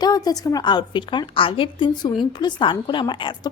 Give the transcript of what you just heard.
এটা হচ্ছে আজকে আমার আউটফিট, কারণ আগের দিন সুইমিং পুলে স্নান করে আমার এত।